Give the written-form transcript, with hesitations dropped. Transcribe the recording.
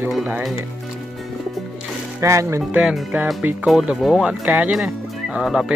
យល់ដែរនេះកាចមែនតែនកាលពីកូនដំបូងអត់កាចទេណាដល់ពេល។